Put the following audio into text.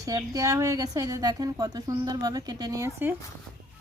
Shape দেওয়া হয়ে গেছে। এই যে দেখেন কত সুন্দরভাবে কেটে নিয়েছি।